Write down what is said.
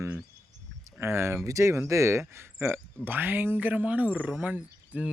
விஜய் வந்து பயங்கரமான ஒரு.